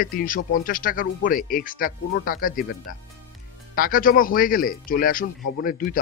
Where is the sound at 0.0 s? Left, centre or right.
Left.